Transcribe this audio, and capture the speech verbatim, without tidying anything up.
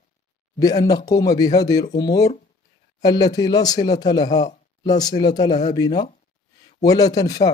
بأن نقوم بهذه الأمور التي لا صلة لها لا صلة لها بنا ولا تنفع.